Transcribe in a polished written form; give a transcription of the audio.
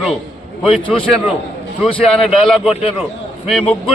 పోయి చూసిండ్రు, చూసి ఆయన డైలాగ్ కొట్టిండ్రు. మీ ముగ్గురు.